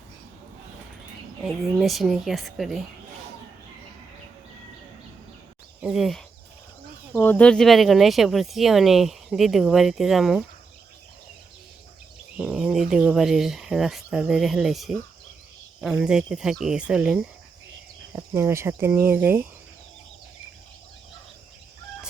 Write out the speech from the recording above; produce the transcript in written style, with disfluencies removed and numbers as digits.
এই যে মেশিনে কাজ করে। এই যে ও দর্জি বাড়ি কোনে এসে পড়ছি, মানে দিদিগো বাড়িতে যাবো। দিদিগো বাড়ির রাস্তা ধরে হেলাইছি, আমি যাইতে থাকি, চলেন আপনাদের সাথে নিয়ে যাই।